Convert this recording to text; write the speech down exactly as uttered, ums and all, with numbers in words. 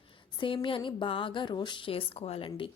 సేమియాని బాగా రోస్ట్ చేసుకోవాలండి.